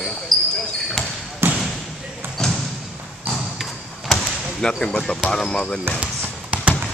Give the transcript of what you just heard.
Nothing but the bottom of the nets.